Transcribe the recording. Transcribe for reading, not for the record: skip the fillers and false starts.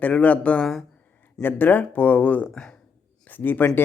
తెలుగులో అర్థం నిద్రపోవు. స్లీప్ అంటే.